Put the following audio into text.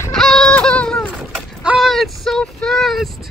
It's so fast.